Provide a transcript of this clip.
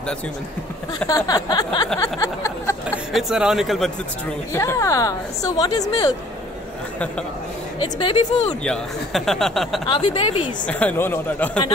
That's human. It's ironical, but it's true. Yeah. So what is milk? It's baby food. Yeah. Are we babies? No, not at all. And